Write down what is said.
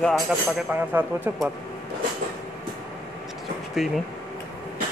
Angkat pakai tangan satu aja kuat. Seperti ini.